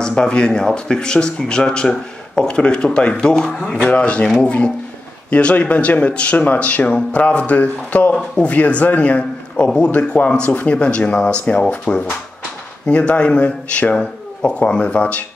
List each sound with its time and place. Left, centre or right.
0.0 s a man's voice: centre